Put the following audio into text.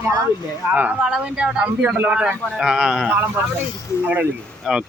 വളവില്ലേ, ആ വളവിന്റെ അവിടെ കമ്പി ഉണ്ടല്ലോ മറ്റേ ആ ആ ആ പാളം പോലെ അവിടെ ഇരിക്കും. ഓക്കെ.